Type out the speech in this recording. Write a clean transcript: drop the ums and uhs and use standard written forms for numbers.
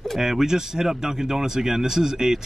And we just hit up Dunkin' Donuts again. This is a